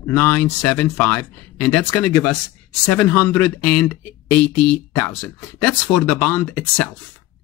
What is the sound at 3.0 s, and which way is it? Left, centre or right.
Speech, centre.